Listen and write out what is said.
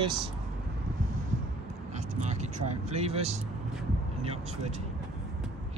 Aftermarket Triumph levers and the Oxford.